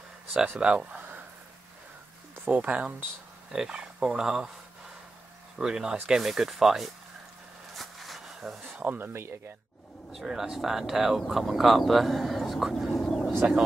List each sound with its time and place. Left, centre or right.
0.6 s speech: centre
2.5 s speech: right
3.5 s speech: centre
5.6 s speech: centre
7.7 s a sound: centre
8.7 s speech: right
10.1 s speech: centre